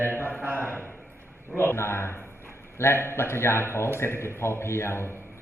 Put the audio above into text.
ภาคใต้ ร่วมนา และปรัชญาของเศรษฐกิจพอเพียง